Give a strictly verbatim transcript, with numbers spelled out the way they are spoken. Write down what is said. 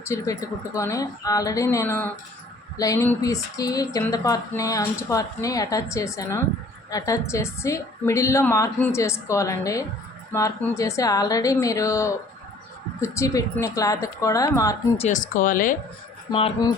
కుర్చీలు పెట్టి కుట్టుకొని ఆల్రెడీ నేను లైనింగ్ పీస్కి కింద పార్ట్ని, అంచు పార్ట్ని అటాచ్ చేశాను. అటాచ్ చేసి మిడిల్లో మార్కింగ్ చేసుకోవాలండి. మార్కింగ్ చేసి ఆల్రెడీ మీరు కుర్చీ పెట్టిన క్లాత్కి కూడా మార్కింగ్ చేసుకోవాలి. మార్కింగ్.